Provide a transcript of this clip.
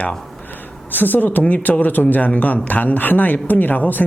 스스로 독립적으로 존재하는 건 단 하나일 뿐이라고.